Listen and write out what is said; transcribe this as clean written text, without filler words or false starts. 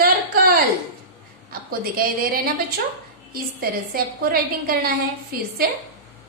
Circle. आपको दिखाई दे रहे हैं ना बच्चों? इस तरह से आपको राइटिंग करना है। फिर से।